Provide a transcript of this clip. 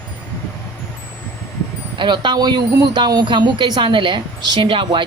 အဲ့တော့ တာဝန်ယူမှု တာဝန်ခံမှုကိစ္စနဲ့လည်း ရှင်းပြဖို့။